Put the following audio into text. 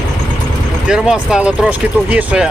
Кермо стало трошки тугіше.